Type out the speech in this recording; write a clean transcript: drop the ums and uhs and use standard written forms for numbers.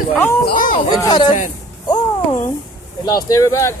Oh, wow. We got a. Oh. They lost everybody.